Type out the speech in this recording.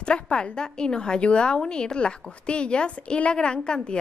Espalda y nos ayuda a unir las costillas y la gran cantidad.